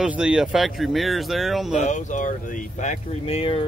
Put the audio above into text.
Those the factory mirrors there on the... Those are the factory mirrors.